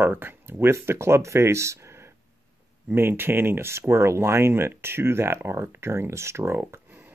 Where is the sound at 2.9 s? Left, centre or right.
Right.